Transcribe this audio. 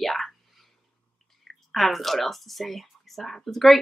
Yeah. I don't know what else to say besides it's great.